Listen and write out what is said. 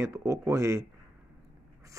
Ocorrer.